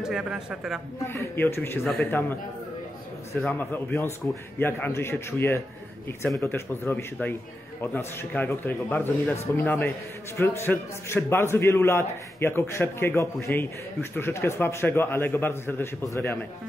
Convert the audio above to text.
Andrzeja Brandstattera. I oczywiście zapytam w ramach obowiązku, jak Andrzej się czuje i chcemy go też pozdrowić tutaj od nas z Chicago, którego bardzo mile wspominamy sprzed bardzo wielu lat jako krzepkiego, później już troszeczkę słabszego, ale go bardzo serdecznie pozdrawiamy.